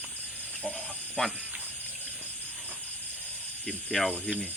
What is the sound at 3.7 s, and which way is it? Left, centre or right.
Speech, centre.